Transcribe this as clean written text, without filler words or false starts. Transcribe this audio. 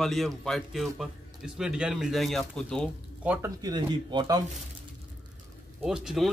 वाली है व्हाइट के ऊपर, इसमें डिजाइन मिल जाएंगे आपको दो। कॉटन की रहेगी बॉटम और चिनोन।